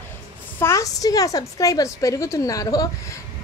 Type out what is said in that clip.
ఫాస్ట్గా సబ్స్క్రైబర్స్ పెరుగుతున్నారో.